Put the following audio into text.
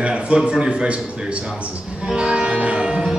Had a foot in front of your face with clear sinuses. And,